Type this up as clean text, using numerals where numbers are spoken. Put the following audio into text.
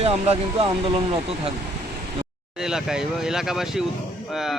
আমরা কিন্তু আন্দোলনরত থাকব। এলাকায় এবং এলাকাবাসী।